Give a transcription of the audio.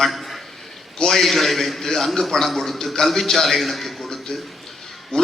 கோயில்களை வைத்து அங்கு பணம் கொடுத்து, கல்விச்சாலைகளுக்கு கொடுத்து.